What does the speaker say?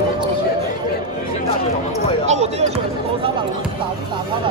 啊，我第二球也是投插板，我是打插板。